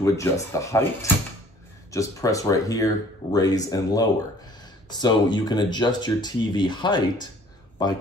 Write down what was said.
To adjust the height, just press right here, raise and lower. So you can adjust your TV height by